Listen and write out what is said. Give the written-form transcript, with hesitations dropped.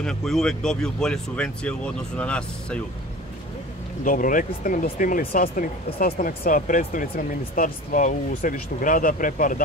Koji uvek dobiju bolje subvencije u odnosu na nas sa juga. Dobro, rekli ste nam da ste imali sastanak sa predstavnicima ministarstva u sedištu grada pre par